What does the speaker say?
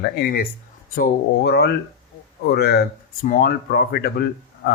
Anyways, so overall ஒரு small profitable.